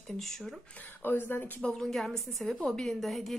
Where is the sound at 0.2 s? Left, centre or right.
Centre.